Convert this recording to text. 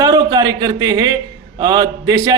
हजारो कार्यकर्ते हे देशा.